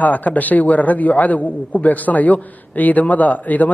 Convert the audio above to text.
Ka dhashay weeraradii cadowga uu ku beegsanayo ciidamada.